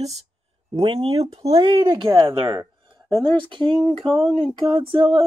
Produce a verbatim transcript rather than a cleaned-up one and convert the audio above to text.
When you play together. And there's King Kong and Godzilla.